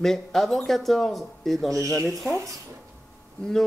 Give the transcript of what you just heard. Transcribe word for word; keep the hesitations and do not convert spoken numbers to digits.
Mais avant quatorze et dans les années trente, nos